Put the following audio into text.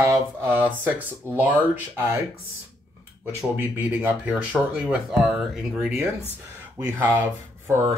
Have 6 large eggs, which we'll be beating up here shortly with our ingredients. We have for